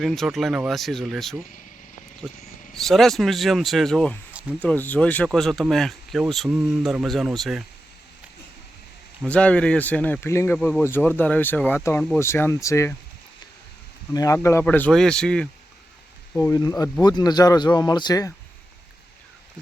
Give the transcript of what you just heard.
Screenshot લઈને વાંચી જ લેશું. તો સરસ મ્યુઝિયમ છે. જો મિત્રો, જોઈ શકો છો તમે, કેવું સુંદર મજાનું છે. મજા આવી રહી છે અને ફિલિંગ પણ બહુ જોરદાર આવી છે. વાતાવરણ બહુ શાંત છે અને આગળ આપણે જોઈએ છીએ, બહુ અદ્ભુત નજારો જોવા મળશે.